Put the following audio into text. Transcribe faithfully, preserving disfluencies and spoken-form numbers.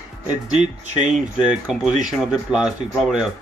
It did change the composition of the plastic, probably.